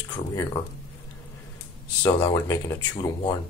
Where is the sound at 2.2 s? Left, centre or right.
Centre.